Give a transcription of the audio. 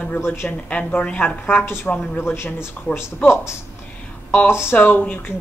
Religion and learning how to practice Roman religion is, of course, the books. Also, you can